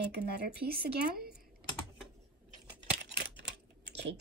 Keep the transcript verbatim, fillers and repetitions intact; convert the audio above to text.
Make another piece again. Okay.